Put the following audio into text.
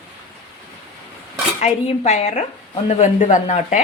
അരിയും പയറും ഒന്ന് വെന്ത് വന്നോട്ടെ.